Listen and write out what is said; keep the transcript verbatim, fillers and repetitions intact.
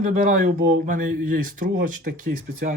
Вибираю, бо в мене є і стругач такий спеціальний.